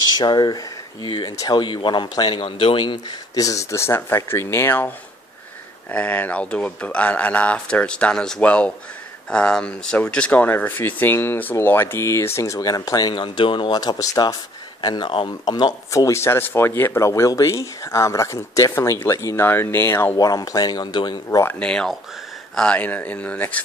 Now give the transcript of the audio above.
Show you and tell you what I'm planning on doing. This is the SnapFactory now, and I'll do an after it's done as well. So we've just gone over a few things, little ideas, things we're going to planning on doing, all that type of stuff. And I'm not fully satisfied yet, but I will be. But I can definitely let you know now what I'm planning on doing right now in the next